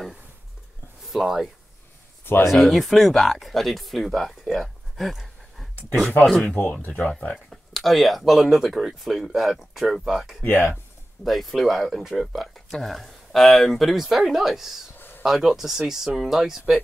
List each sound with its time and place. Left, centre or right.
1.1 s speech: centre
2.5 s speech: centre
6.5 s speech: left
7.0 s speech: left
7.7 s speech: centre
10.4 s speech: left
11.2 s speech: centre
15.0 s a sound: left
15.2 s speech: centre